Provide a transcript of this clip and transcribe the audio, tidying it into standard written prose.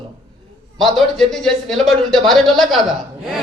మాతోటి జర్నీ చేసి నిలబడి ఉంటే మారేటోళ్ళ కాదా?